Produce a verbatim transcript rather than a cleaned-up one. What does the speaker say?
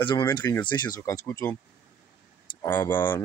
Also im Moment regnet es nicht, ist auch ganz gut so. Aber